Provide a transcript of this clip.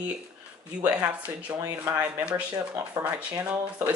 You would have to join my membership for my channel. So it's